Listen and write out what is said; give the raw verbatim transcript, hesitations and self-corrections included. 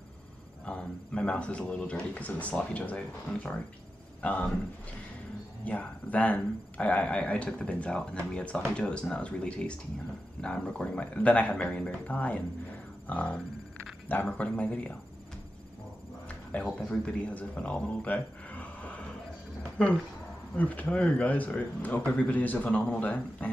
Um, my mouth is a little dirty because of the sloppy joes I ate. I'm sorry. Um, yeah, then I, I, I took the bins out, and then we had sloppy joes, and that was really tasty. And now I'm recording my... Then I had Marion Berry pie, and um, now I'm recording my video. I hope everybody has a phenomenal day. I'm tired, guys. Sorry. I hope everybody has a phenomenal day.